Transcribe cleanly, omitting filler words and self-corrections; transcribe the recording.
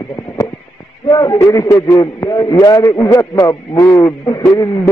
Enişteciğim yani uzatma bu benim.